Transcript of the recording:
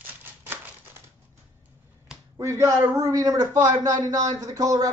We've got a Ruby number to 599 for the Colorado